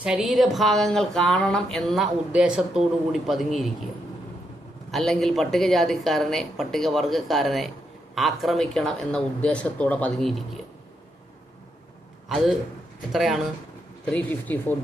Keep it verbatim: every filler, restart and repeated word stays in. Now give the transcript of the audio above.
ശരീരഭാഗങ്ങൾ കാണണം എന്ന ഉദ്ദേശത്തോടു കൂടി പതുങ്ങിയിരിക്കുക, അല്ലെങ്കിൽ പട്ടികജാതിക്കാരനെ പട്ടികവർഗക്കാരനെ ആക്രമിക്കണം എന്ന ഉദ്ദേശത്തോടെ പതുങ്ങിയിരിക്കുക. അത് എത്രയാണ്? Three fifty four.